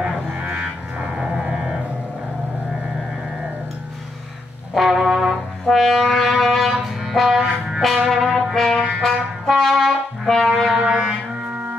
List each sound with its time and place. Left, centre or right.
0.0 s music: right
4.7 s music: centre
5.7 s music: centre
7.3 s music: centre
8.1 s brass instrument: centre
8.5 s trumpet: centre
10.8 s music: centre